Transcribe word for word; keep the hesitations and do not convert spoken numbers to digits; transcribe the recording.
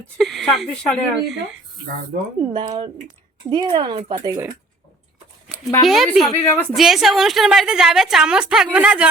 ছাব্বিশ সালে আর কি। দাও, দিয়ে দাও না ওই পাতে করে। বান্ধবী সবই ব্যবস্থা। যেসব অনুষ্ঠান বাড়িতে যাবে চামচ থাকবে না।